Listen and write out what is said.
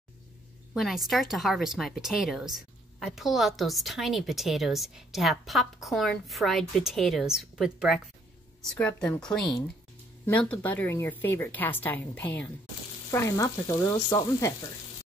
When I start to harvest my potatoes, I pull out those tiny potatoes to have popcorn fried potatoes with breakfast. Scrub them clean. Melt the butter in your favorite cast iron pan. Fry them up with a little salt and pepper.